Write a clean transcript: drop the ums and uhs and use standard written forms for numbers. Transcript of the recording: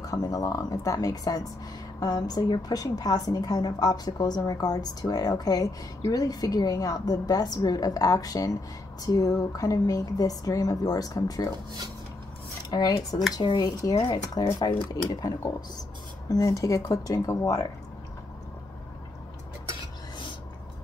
Coming along, if that makes sense. So you're pushing past any kind of obstacles in regards to it, okay? You're really figuring out the best route of action to kind of make this dream of yours come true. All right, so the Chariot here, it's clarified with the Eight of Pentacles. I'm going to take a quick drink of water.